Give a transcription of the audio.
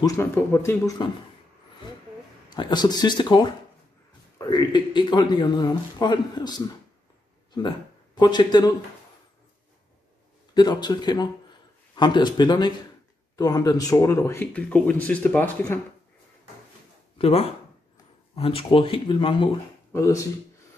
Busmand på. Hvor er din busmand? Nej, og så det sidste kort. Ikke hold den i hjørnet. Prøv at holde den her sådan. Sådan der. Prøv at tjekke den ud. Lidt op til kameraet. Ham der spilleren, ikke? Det var ham der den sorte, der var helt vildt god i den sidste basketkamp. Det var. Og han scorede helt vildt mange mål, hvad vil jeg sige.